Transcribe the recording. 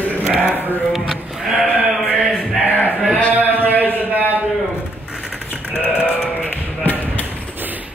The bathroom. Where's the bathroom? Where's the bathroom? Where's the bathroom?